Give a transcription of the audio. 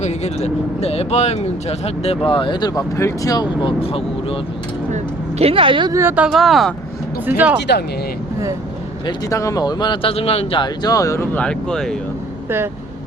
얘기해도 돼. 근데 에버하임 제가 살 때 막 애들 막 벨티하고 막 가고 그래가지고 네. 괜히 알려드렸다가 진짜 또 벨티 당해. 네. 벨티 당하면 얼마나 짜증나는지 알죠? 여러분 알 거예요. 네.